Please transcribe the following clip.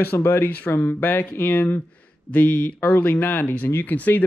Wrestling Buddies from back in the early 90s, and you can see the